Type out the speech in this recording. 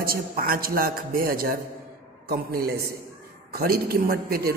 છે 5,02,000 કંપની લેશે. ખરીદ કિંમત પેટે.